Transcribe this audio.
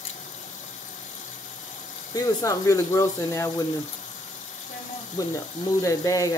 If it was something really gross in there, I wouldn't have moved that bag.